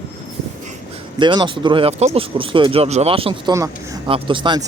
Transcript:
92-й автобус курсує Джорджа Вашингтона, автостанція.